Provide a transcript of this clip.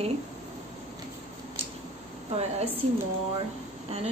Alright, let's see more.